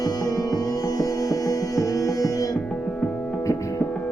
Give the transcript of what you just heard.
(no speech)